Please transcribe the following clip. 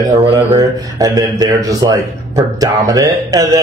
Or whatever, and then they're just like predominant, and then.